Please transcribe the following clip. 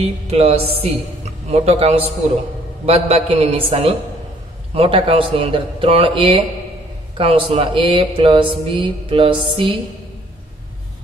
Plus C, મોટો કૌંસ પૂરો, બાદબાકીની નિશાની, મોટા કૌંસની અંદર 3 એ કૌંસમાં a plus b plus c.